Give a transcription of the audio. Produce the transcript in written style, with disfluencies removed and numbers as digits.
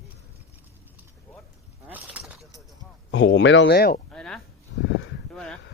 โอ้โห ไม่ต้องแล้ว อะไรนะ ใช่ไหมนะ